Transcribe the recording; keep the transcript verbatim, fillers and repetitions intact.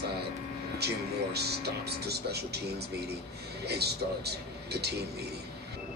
Jim Moore stops the special teams meeting and starts the team meeting.